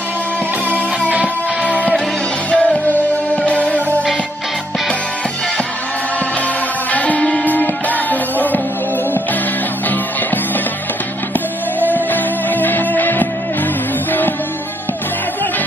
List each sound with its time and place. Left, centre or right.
0.7 s music: right
2.5 s music: left
6.9 s music: left
7.4 s music: left
11.8 s music: left